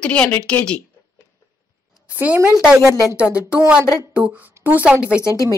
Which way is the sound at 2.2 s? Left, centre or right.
Right.